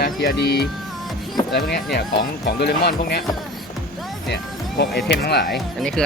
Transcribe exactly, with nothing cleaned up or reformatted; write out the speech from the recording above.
ที อาร์ ดี อะไรพวกเนี้ยเนี่ยของของโดเรมอนพวกเนี้ย เนี่ยพวก item ทั้งหลาย อันนี้คือ